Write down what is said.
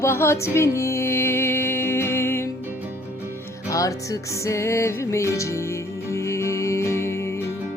Kabahat benim, artık sevmeyeceğim.